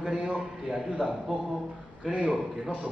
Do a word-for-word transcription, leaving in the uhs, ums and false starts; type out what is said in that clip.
Creo que ayudan poco, creo que no son.